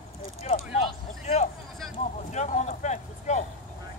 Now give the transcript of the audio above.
Let's get up. Come on. Let's get up. Come on, get up on the fence. Let's go.